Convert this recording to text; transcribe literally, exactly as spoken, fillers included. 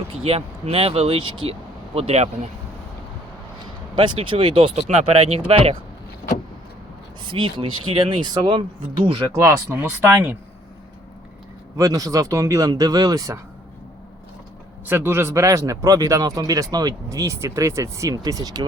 Є невеличкі подряпини. Безключовий доступ на передніх дверях. Світлий шкіряний салон в дуже класному стані. Видно, що за автомобілем дивилися. Все дуже збережене. Пробіг даного автомобіля становить двісті тридцять сім тисяч кілометрів.